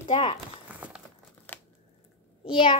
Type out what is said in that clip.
That. Yeah.